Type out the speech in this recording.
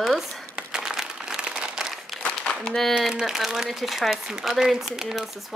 And then I wanted to try some other instant noodles as